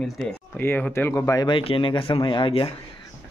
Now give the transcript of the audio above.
मिलते हैं। ये होटल को बाय बाय कहने का समय आ गया।